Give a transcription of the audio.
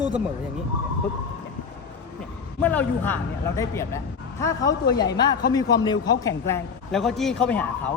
เสมออย่างนี้ปุ๊บ เนี่ยเมื่อเราอยู่ห่างเนี่ยเราได้เปรียบแล้ว ถ้าเขาตัวใหญ่มากเขามีความเร็วเขาแข็งแรงแล้วก็จี้เข้าไปหาเขา